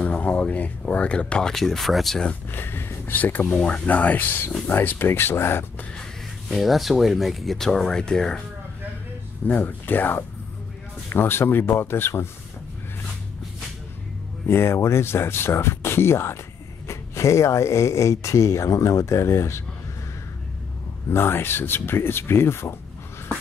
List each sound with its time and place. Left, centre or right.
0.0 s speech: left
1.5 s speech: centre
2.5 s speech: left
6.5 s speech: centre
9.5 s speech: left
14.5 s speech: left
16.8 s speech: left
21.1 s speech: left